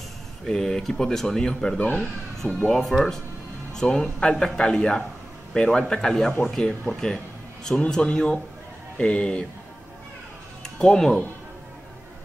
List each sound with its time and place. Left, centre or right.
0.5 s speech: centre
10.8 s speech: centre